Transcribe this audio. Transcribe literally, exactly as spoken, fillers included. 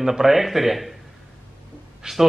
На проекторе. Что